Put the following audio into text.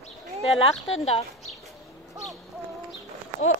Wer lacht denn da? Oh, oh.